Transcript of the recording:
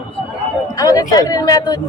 আমাদের চাকরির মেয়াদ।